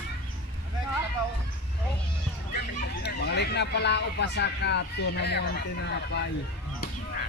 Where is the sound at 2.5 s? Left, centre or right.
Left.